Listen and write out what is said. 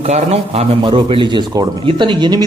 కారణం ఆమె మరో పెళ్లి చేసుకోవడమే. ఇతని 8